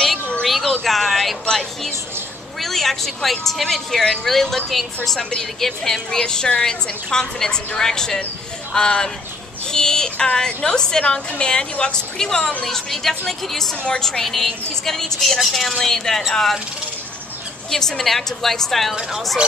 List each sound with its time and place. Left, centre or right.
0.5 s a sound: centre
2.6 s a woman's voice: centre
17.6 s speech: centre